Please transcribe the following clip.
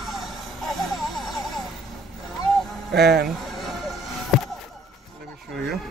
And let me show you.